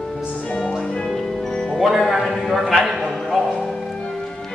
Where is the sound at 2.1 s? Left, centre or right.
Centre.